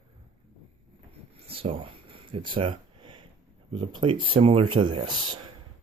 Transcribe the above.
So it was a plate similar to this.